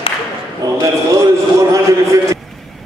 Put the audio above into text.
Left load is 150.